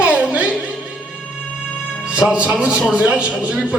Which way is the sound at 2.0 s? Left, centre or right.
Centre.